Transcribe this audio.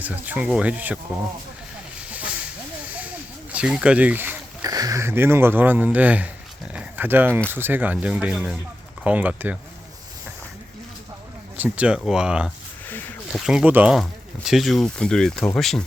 충고해 주셨고, 지금까지 그 네 농가 돌았는데 가장 수세가 안정되어 있는 과원 같아요. 진짜 와, 곡성보다 제주 분들이 더 훨씬.